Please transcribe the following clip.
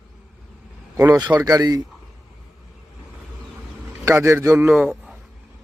কোনো সরকারি কাজের জন্য।